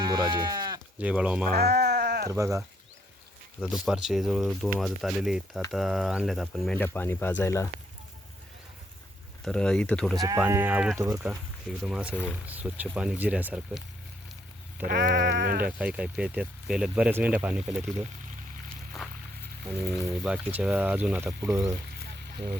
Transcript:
शंभूराजे, जय बाळोमा. तर बघा, आता दुपारचे जवळ 2 वाजत आलेले आहेत. आता आणल्यात आपण मेंढ्या पाणी पाजायला. तर इथं थोडंसं पाणी आवडतं बरं का, एकदम असं स्वच्छ पाणी जिऱ्यासारखं. तर मेंढ्या काही काही पेत्यात, पेल्यात, बऱ्याच मेंढ्या पाणी पेल्यात इथं. आणि बाकीच्या अजून आता पुढं.